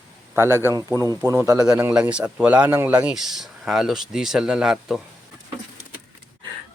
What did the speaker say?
Talagang punong-puno talaga ng langis at wala nang langis. Halos diesel na lahat to.